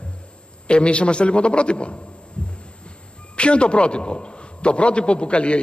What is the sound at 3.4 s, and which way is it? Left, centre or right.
A man's voice, left.